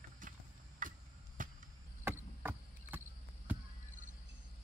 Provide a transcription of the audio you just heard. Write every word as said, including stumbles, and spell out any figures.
(no speech)